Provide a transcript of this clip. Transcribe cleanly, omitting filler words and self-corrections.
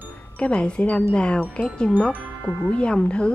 Các bạn sẽ đâm vào các chân móc của dòng thứ.